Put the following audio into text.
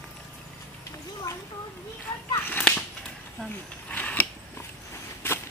Ready, 1, 2, 3, go, start.